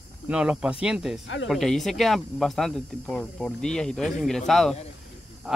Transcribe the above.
No, los pacientes, porque ahí se quedan bastante por días y todo eso ingresados.